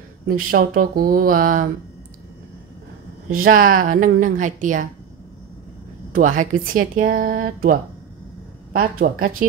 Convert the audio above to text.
Nws sau rau kuv zaj neej neeg hais tias ruam hais kwv txhiaj thiab ruam pab ruam kab tsib.